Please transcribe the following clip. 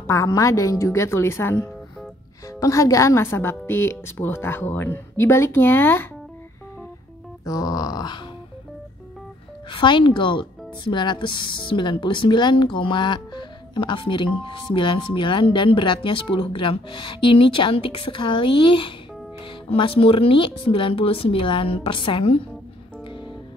PAMA dan juga tulisan penghargaan masa bakti 10 tahun. Di baliknya tuh, fine gold 999, maaf miring 99 dan beratnya 10 gram. Ini cantik sekali. Emas murni 99%.